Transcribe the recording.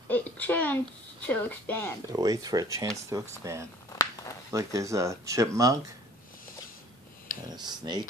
A chance to expand. It waits for a chance to expand. Look, there's a chipmunk and a snake.